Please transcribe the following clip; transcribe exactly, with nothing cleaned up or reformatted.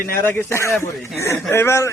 এবার।